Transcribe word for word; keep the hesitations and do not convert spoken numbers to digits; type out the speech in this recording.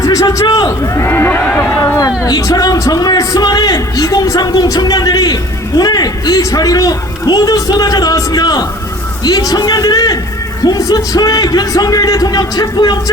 들으셨죠? 이처럼 정말 수많은 이공삼공 청년들이 오늘 이 자리로 모두 쏟아져 나왔습니다. 이 청년들은 공수처의 윤석열 대통령 체포영장